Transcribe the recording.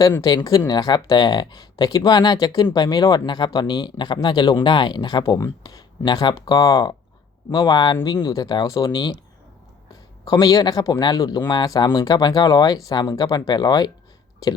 Trend ขึ้นนะครับ แต่คิดว่าน่าจะขึ้นไปไม่รอดนะครับ ตอนนี้นะครับน่าจะลงได้นะครับผมนะครับ ก็ เมื่อวานวิ่งอยู่แถวๆโซนนี้ เขาไม่เยอะนะครับผมนะหลุดลงมา 39,900 39,800